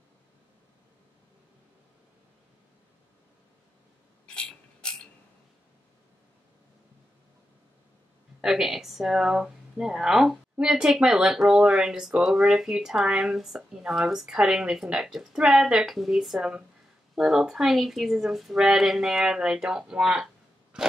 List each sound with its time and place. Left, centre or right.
4.3 s mechanisms: centre
8.4 s a woman's voice: centre